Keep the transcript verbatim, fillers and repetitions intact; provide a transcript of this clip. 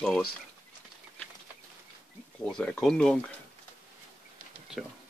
Raus. Große Erkundung. Tja.